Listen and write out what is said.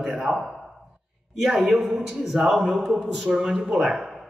Lateral. E aí eu vou utilizar o meu propulsor mandibular.